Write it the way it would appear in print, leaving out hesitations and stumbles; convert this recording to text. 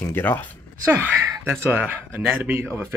Get off. So that's anatomy of a